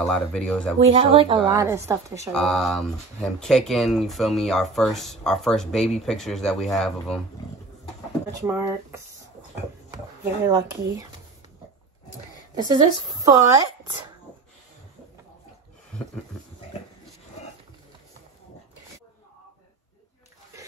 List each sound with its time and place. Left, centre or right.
0.0 s speech: centre
0.7 s a woman's voice: centre
8.4 s a woman's voice: centre
12.5 s a woman's voice: centre